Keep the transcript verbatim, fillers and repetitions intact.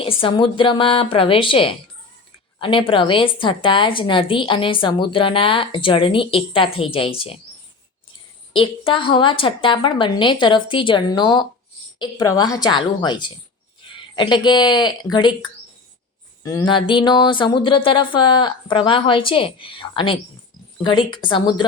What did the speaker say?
સમુદ્રમાં પ્રવેશે અને પ્રવેશ થતાં જ નદી અને સમુદ્રના જળની એકતા થઈ જાય છે. એકતા હોવા છતાં પણ બંને તરફથી જળનો એક પ્રવાહ ચાલુ હોય છે. એટલે કે ઘડીક નદીનો સમુદ્ર તરફ પ્રવાહ હોય છે અને ઘડીક સમુદ્ર.